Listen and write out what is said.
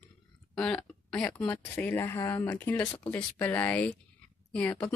Ay ako mato sa ilaha, maghinlo sa ko sa balay. Yeah, pag.